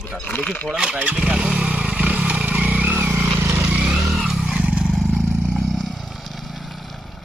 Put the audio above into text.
बताता हूँ। देखिए थोड़ा मैं ड्राइव लेके आता हूँ।